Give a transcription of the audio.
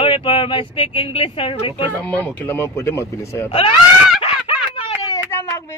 Sorry for my speak English, sir, because Okay lang, ma'am. Okay lang, ma'am. Pwede magbinisaya.